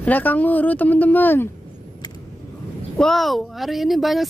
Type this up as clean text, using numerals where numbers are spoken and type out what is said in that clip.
Ada kanguru teman-teman. Wow, hari ini banyak